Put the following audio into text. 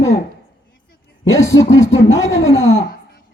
యేసుక్రీస్తు నామమున.